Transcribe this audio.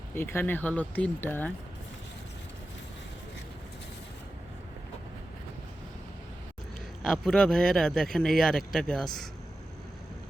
এখানে হলো তিনটা। আপুরা ভাইয়েরা দেখেন এই আর একটা গাছ।